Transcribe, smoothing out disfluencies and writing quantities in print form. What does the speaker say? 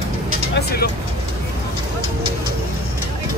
Ah, c'est là.